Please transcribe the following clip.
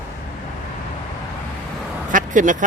พัดขึ้นนะครั